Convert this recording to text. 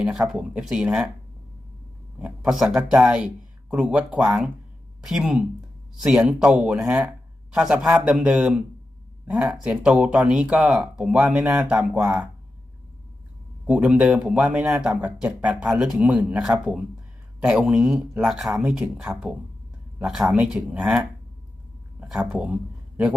นะครับผม FC นะฮะ พระสังกัจจายกรุวัดขวาง พิมพ์เสียนโตนะฮะถ้าสภาพเดิมๆ นะฮะเสียนโตตอนนี้ก็ผมว่าไม่น่าต่ำกว่า กุเดิมๆผมว่าไม่น่าต่ำกว่า 7-8 พันหรือถึงหมื่นนะครับผมแต่องค์นี้ราคาไม่ถึงครับผม ราคาไม่ถึงนะฮะ นะครับผมเรียก